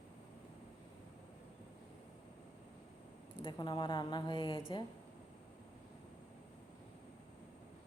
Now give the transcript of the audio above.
দেখুন আমার রান্না হয়ে গেছে।